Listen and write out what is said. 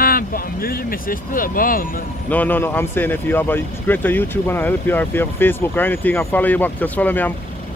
But I'm using my sister at the moment. No. I'm saying if you have a create a YouTube and I help you, or if you have a Facebook or anything, I follow you back. Just follow me.